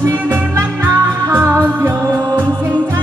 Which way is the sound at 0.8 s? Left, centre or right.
Right.